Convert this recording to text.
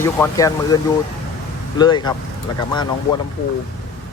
อยู่ขอนแก่น มื้ออื่นอยู่เลยครับ แล้วก็มาหนองบัวลำภู